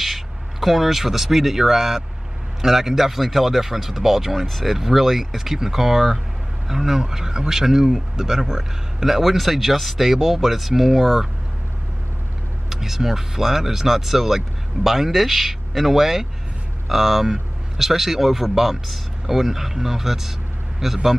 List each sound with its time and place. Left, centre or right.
0.0 s speech: centre
9.2 s speech: centre
12.6 s speech: centre